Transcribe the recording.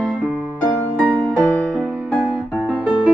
(no speech)